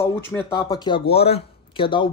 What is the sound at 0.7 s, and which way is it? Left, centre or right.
Speech, centre.